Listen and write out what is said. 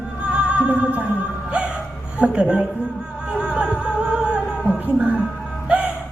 พี่ไม่เข้าใจ มันเกิดอะไรขึ้น ขอโทษ บอกพี่มา